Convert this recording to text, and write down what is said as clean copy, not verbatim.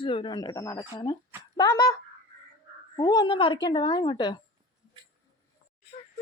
ദൂരമുണ്ട് കേട്ടോ നടക്കാൻ. ബാ ബാ, പൂവൊന്നും പറിക്കണ്ട, വാ ഇങ്ങോട്ട്.